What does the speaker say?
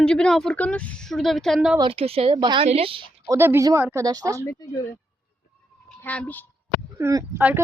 Bina Furkan'ın, şurada bir tane daha var köşede bahçeli. Pembiş. O da bizim arkadaşlar. Ahmet'e göre. Pembiş. Arkadaşlar.